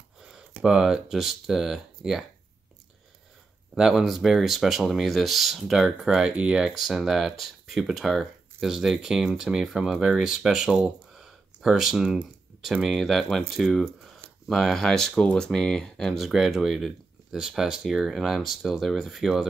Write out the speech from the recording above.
But just, yeah. That one's very special to me, this Darkrai EX and that Pupitar, because they came to me from a very special person to me that went to my high school with me and has graduated this past year, and I'm still there with a few other.